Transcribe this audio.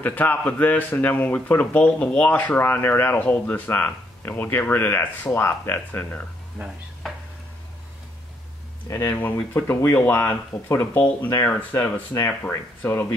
The top of this, and then when we put a bolt and the washer on there, that'll hold this on. And we'll get rid of that slop that's in there. Nice. And then when we put the wheel on, we'll put a bolt in there instead of a snap ring. So it'll be